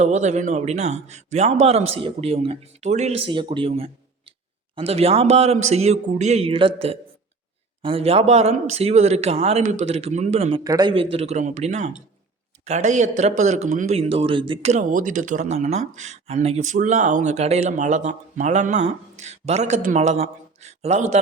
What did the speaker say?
ஓத வேண்டும் அப்படின்னா, வியாபாரம் செய்யக்கூடியவங்க, தொழில் செய்யக்கூடியவங்க, அந்த வியாபாரம் செய்யக்கூடிய இடத்தை, அந்த வியாபாரம் செய்வதற்கு ஆரம்பிப்பதற்கு முன்பு நம்ம கடை வைத்திருக்கிறோம் அப்படின்னா, கடையை திறப்பதற்கு முன்பு இந்த ஒரு திக்கரை ஓதிட்டு திறந்தாங்கன்னா அன்னைக்கு ஃபுல்லாக அவங்க கடையில் மழை தான். மழைன்னா பரக்கத்து மழை தான். அல்லாஹ்.